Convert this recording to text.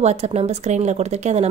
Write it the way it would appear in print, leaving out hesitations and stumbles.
WhatsApp number ஸ்க்ரீனில் கொடுத்துருக்கேன். அந்த